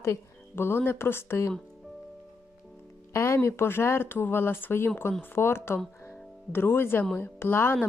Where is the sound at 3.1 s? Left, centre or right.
Left.